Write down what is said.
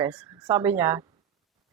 Sabi niya,